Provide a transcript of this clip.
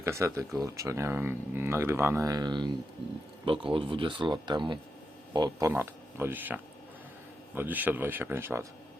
Kasety, kurczę, nie wiem, nagrywane około 20 lat temu, ponad 20, 20-25 lat.